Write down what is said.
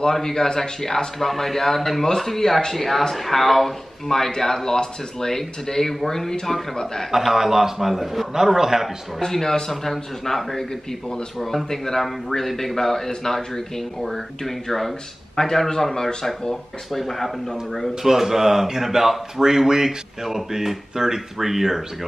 A lot of you guys actually ask about my dad, and most of you actually ask how my dad lost his leg. Today, we're going to be talking about that. About how I lost my leg. Not a real happy story. As you know, sometimes there's not very good people in this world. One thing that I'm really big about is not drinking or doing drugs. My dad was on a motorcycle. Explain what happened on the road. This was in about 3 weeks. It will be 33 years ago.